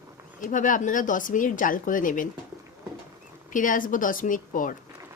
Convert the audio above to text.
এভাবে আপনারা 10 মিনিট জাল করে নেবেন। ফিরে আসবো 10 মিনিট পর।